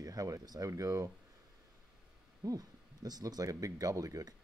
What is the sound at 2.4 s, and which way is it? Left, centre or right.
Speech, right.